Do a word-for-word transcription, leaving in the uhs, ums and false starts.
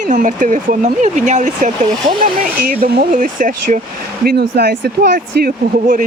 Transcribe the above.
Номер телефону. Ми обмінялися телефонами і домовилися, що він узнає ситуацію, поговорить.